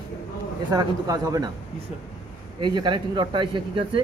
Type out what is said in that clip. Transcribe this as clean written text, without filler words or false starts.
এছাড়া কিন্তু কাজ হবে না। এই যে কানেক্টিং রডটা এসে কী করছে?